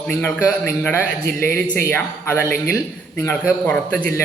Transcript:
നിങ്ങൾക്ക് നിങ്ങളുടെ ജില്ലയിൽ ചെയ്യാം, അതല്ലെങ്കിൽ നിങ്ങൾക്ക് പുറത്തെ ജില്ല.